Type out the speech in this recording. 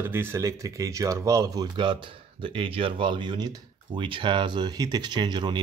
This electric EGR valve, we've got the EGR valve unit, which has a heat exchanger on it.